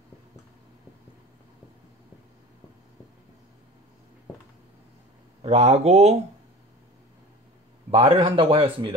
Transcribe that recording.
라고 말을 한다고 하였습니다.